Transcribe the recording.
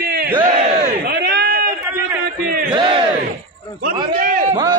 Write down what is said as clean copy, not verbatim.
Bharat Mata key.